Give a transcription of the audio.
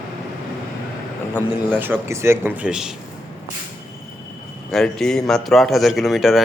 আলহামদুলিল্লাহ, সব কিছু একদম ফ্রেশ। গাড়িটি মাত্র 8000 কিলোমিটার।